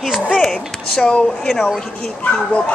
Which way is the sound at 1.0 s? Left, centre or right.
Left.